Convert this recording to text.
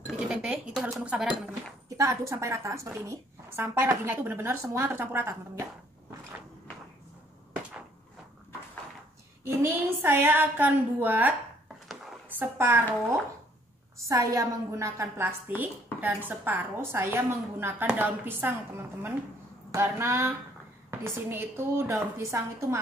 Bikin tempe itu harus penuh kesabaran teman-teman. Kita aduk sampai rata seperti ini, sampai raginya itu benar-benar semua tercampur rata teman-teman ya. Ini saya akan buat separuh saya menggunakan plastik dan separuh saya menggunakan daun pisang teman-teman, karena di sini itu daun pisang itu